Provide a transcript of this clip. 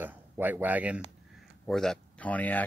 White wagon or that Pontiac.